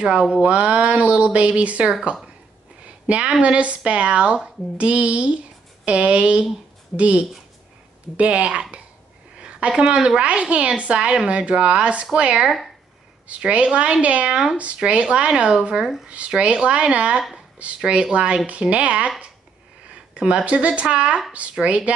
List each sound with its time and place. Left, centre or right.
0.4 s speech: right
9.4 s a sound: right
9.8 s speech: centre
12.4 s speech: centre
13.3 s speech: right